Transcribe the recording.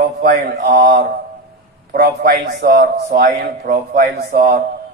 Profiles are soil profiles are.